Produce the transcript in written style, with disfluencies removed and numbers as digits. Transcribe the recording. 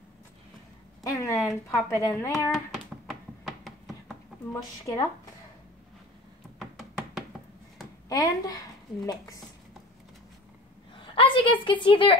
And then pop it in there. Mush it up. And mix. As you guys can see, there